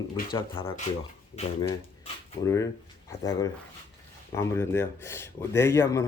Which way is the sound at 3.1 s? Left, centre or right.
Centre.